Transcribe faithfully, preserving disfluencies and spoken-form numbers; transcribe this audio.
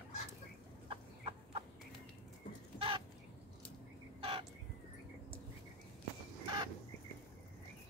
(no speech)